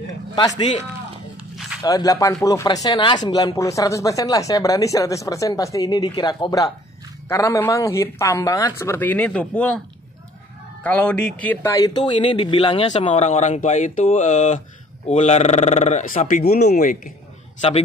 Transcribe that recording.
Pasti 80%, 90, 100% lah, saya berani 100% pasti ini dikira kobra. Karena memang hitam banget seperti ini tuh, pul. Kalau di kita itu ini dibilangnya sama orang-orang tua itu ular sapi gunung, wik. Sapi.